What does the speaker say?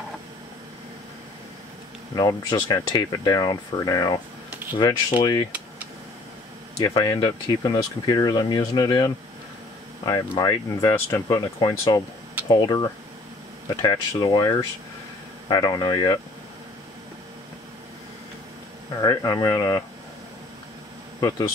And I'm just going to tape it down for now. Eventually, if I end up keeping this computer that I'm using it in, I might invest in putting a coin cell holder attached to the wires. I don't know yet. Alright, I'm going to put this